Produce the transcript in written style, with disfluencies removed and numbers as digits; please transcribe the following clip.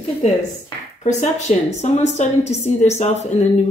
Look at this. Perception. Someone's starting to see themselves in a new